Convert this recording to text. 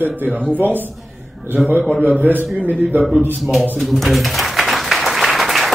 Et la mouvance. J'aimerais qu'on lui adresse une minute d'applaudissements, s'il vous plaît.